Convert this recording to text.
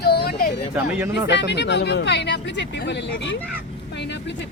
Pineapple ചെത്തി പോലല്ലേടി? Pineapple.